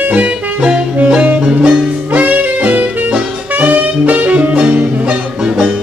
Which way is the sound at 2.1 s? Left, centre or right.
Right.